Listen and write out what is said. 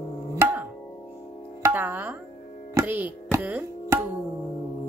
Na. Ta, trik, tu.